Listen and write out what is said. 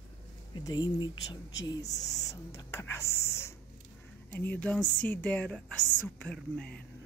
With the image of Jesus on the cross. And you don't see there a Superman.